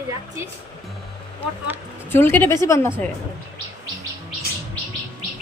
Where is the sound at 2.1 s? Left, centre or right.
Centre.